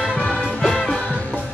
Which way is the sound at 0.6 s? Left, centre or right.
Centre.